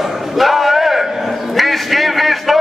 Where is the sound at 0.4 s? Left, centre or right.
Centre.